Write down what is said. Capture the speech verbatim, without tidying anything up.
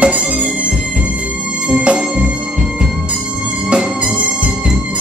(no speech)